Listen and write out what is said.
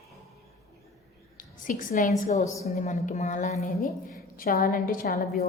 6 లైన్స్లో వస్తుంది మనకి మాల అనేది. చాలా అంటే చాలా.